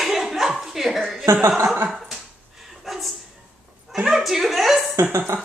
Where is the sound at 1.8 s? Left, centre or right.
Centre.